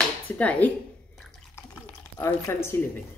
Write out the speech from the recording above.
But today, I fancy living.